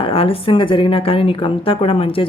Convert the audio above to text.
ఆలస్యంగా జరిగినా కానీ నీకు అంతా కూడా మంచిగా.